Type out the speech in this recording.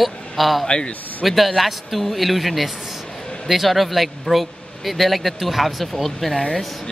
Iris. With the last two illusionists, they sort of like broke. They're like the two halves of Old Benares.